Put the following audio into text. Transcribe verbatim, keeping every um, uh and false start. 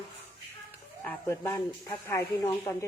อ่าเปิดบ้านทักทายพี่น้องตอน